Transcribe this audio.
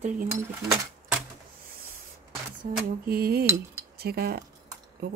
들긴 한데 그냥. 그래서 여기 제가.